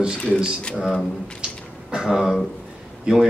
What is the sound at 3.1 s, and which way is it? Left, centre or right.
Speech, centre.